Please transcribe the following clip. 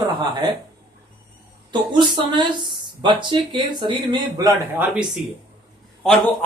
रहा है तो उस समय बच्चे के शरीर में ब्लड है, आरबीसी है, और वो।